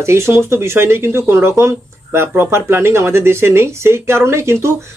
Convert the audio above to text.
এই সমস্ত বিষয় নিয়ে কিন্তু কোনো রকম প্রপার প্ল্যানিং আমাদের দেশে নেই। সেই কারণে কিন্তু